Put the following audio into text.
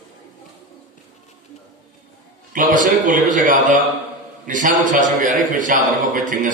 ꯀ꯭ꯂꯕ ꯑꯁꯤꯅ ꯀꯣꯜꯂꯤꯕ ꯖꯒꯥꯗ ꯅꯤꯁꯥ ꯅꯨꯡꯁꯥꯁꯤꯡ ꯌꯥꯔꯤꯈꯩ ꯆꯥꯗꯅꯕ ꯑꯩꯈꯣꯏ ꯊꯤꯡꯉꯁꯤ।